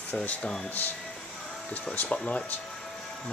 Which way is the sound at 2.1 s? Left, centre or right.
Left.